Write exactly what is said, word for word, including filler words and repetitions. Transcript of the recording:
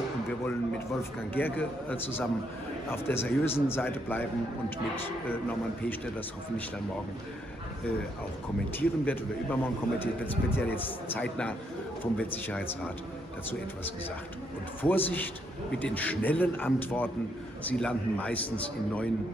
Und wir wollen mit Wolfgang Gerke äh, zusammen auf der seriösen Seite bleiben und mit äh, Norman Peach, der das hoffentlich dann morgen äh, auch kommentieren wird oder übermorgen kommentiert wird. Es wird ja jetzt zeitnah vom Weltsicherheitsrat dazu etwas gesagt. Und Vorsicht mit den schnellen Antworten, sie landen meistens in neuen